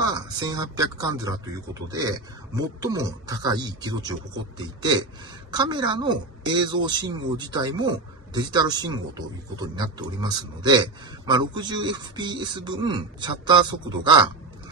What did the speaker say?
1800カンデラということで、最も高い輝度値を誇っていて、カメラの映像信号自体もデジタル信号ということになっておりますので、60fps 分シャッター速度が